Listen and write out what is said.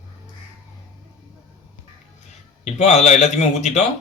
இப்போ அதில் எல்லாத்தையுமே ஊற்றிட்டோம்.